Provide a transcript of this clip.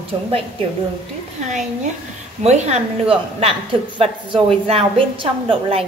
Chống bệnh tiểu đường tuýp 2 nhé. Với hàm lượng đạm thực vật dồi dào bên trong đậu lành.